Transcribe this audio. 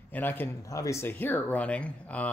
And I can obviously hear it running.